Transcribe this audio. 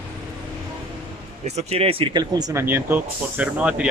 Esto quiere decir que el funcionamiento, por ser una batería